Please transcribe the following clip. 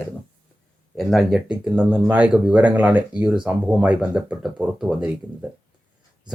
എന്നാൽ ഞെട്ടിക്കുന്ന നിർണായക വിവരങ്ങളാണ് ഈ ഒരു സംഭവവുമായി ബന്ധപ്പെട്ട് പുറത്തു വന്നിരിക്കുന്നത്.